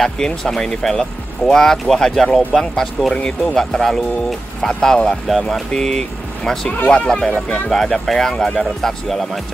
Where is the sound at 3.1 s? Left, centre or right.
Left.